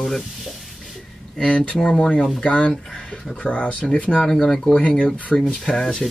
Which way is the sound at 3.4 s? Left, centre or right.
Left.